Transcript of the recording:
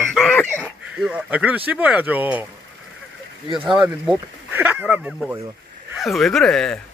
아, 그래도 씹어야죠. 이게 사람 못 먹어 이거. 왜 그래?